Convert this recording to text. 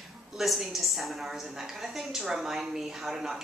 Listening to seminars and that kind of thing to remind me how to not